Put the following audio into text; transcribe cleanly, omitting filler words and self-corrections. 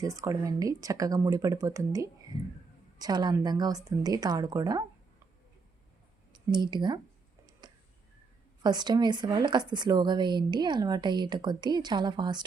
వేసుకోవడం అండి. చక్కగా ముడిపడిపోతుంది, చాలా అందంగా వస్తుంది తాడు కూడా నీట్గా. ఫస్ట్ టైం వేసేవాళ్ళు కాస్త స్లోగా వేయండి, అలవాటు అయ్యేట కొద్దీ చాలా ఫాస్ట్.